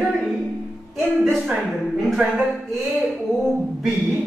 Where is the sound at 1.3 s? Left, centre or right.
Centre.